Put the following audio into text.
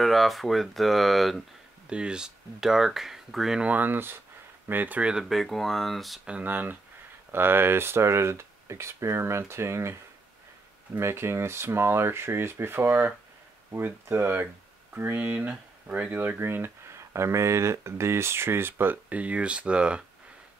Started off with these dark green ones, made three of the big ones, and then I started experimenting making smaller trees. Before, with the green, regular green, I made these trees, but it used the